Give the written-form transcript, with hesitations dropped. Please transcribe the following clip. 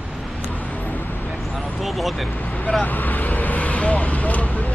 東武ホテル、それからちょうど。